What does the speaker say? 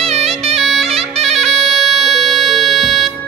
(no speech)